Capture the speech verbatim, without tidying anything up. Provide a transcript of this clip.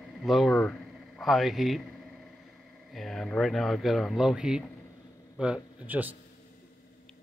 Low or high heat, and right now I've got it on low heat, but it just